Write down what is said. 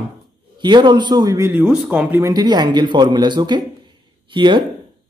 Here also we will use complementary angle formulas. Okay, here